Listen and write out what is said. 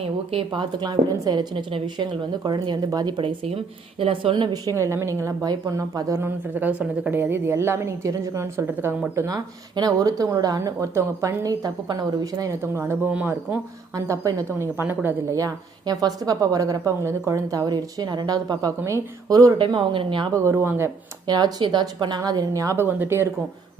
Okay பார்த்துக்கலாம் விடுன்னு செய்கிற சின்ன சின்ன விஷயங்கள் வந்து குழந்தைய வந்து பாதிப்படை செய்யும். இதில் சொன்ன விஷயங்கள் எல்லாமே நீங்கள்லாம் பயப்படணும் பதறணுன்றதுக்காக சொன்னது கிடையாது. இது எல்லாமே நீங்கள் தெரிஞ்சுக்கணும்னு சொல்கிறதுக்காக மட்டும்தான். ஏன்னா ஒருத்தவங்க பண்ணி தப்பு பண்ண ஒரு விஷயம் தான் இன்னொருத்தவங்க அனுபவமாக இருக்கும். அந்த தப்பை இன்னொருத்தவங்க நீங்கள் பண்ணக்கூடாது இல்லையா? என் ஃபஸ்ட்டு பாப்பா பிறகுறப்ப அவங்க வந்து குழந்தை தவறிடுச்சு. நான் ரெண்டாவது பாப்பாக்குமே ஒரு ஒரு டைம் அவங்க எனக்கு ஞாபகம் வருவாங்க. ஏதாச்சும் பண்ணாங்கன்னா அது எனக்கு ஞாபகம் வந்துகிட்டே இருக்கும்.